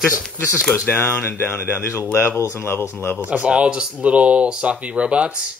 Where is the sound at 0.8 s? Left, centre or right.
Left.